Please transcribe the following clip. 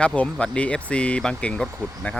ครับผมสวัสดี FC บางเก่งรถขุดนะครับ